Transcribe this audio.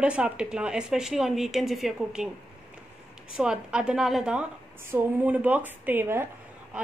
சாப்பிட்டுக்கலாம், especially on weekends if you're cooking. So அதனால தான். ஸோ 3 பாக்ஸ் தேவை.